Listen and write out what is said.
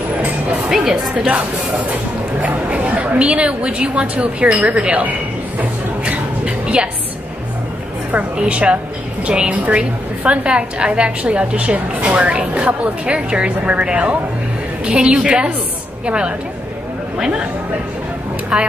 Bingus, the dog. Mina, would you want to appear in Riverdale? Yes. From Aisha Jane 3. Fun fact, I've actually auditioned for a couple of characters in Riverdale. Can you guess? Am I allowed to? Why not? I